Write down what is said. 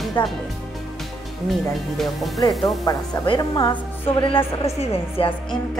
Mira el video completo para saber más sobre las residencias en